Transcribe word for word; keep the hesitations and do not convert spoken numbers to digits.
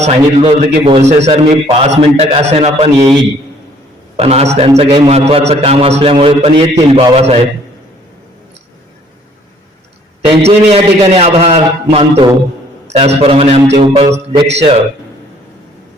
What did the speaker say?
सांगितलं होतं की बोरसे सर, मी पाच मिनिटं का असेना पण येईल, पण आज त्यांचं काही महत्वाचं काम असल्यामुळे पण येतील बाबासाहेब. त्यांचे मी या ठिकाणी आभार मानतो. त्याचप्रमाणे आमचे उपाध्यक्ष.